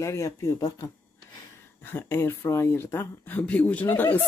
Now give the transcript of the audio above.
Yapıyor bakın. Air fryer'da bir ucunu da.